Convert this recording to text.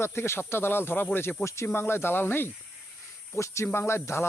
থেকে 7টা দালাল ধরা পড়েছে। পশ্চিমবাংলায় দালাল নেই? পশ্চিমবাংলায় দালাল।